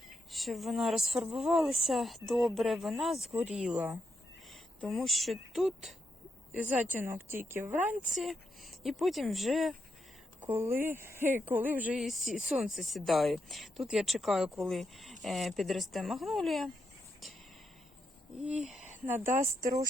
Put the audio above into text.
Щоб вона розфарбувалася добре, вона згоріла. Тому що тут затінок тільки вранці, і потім вже коли вже і сонце сідає. Тут я чекаю, коли підросте магнолія і надасть трошки.